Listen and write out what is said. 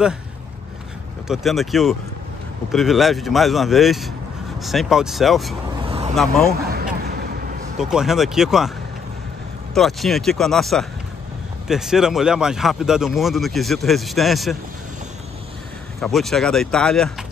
Eu tô tendo aqui o privilégio de mais uma vez, sem pau de selfie, na mão. Tô correndo aqui com a trotinha aqui com a nossa terceira mulher mais rápida do mundo no quesito resistência. Acabou de chegar da Itália.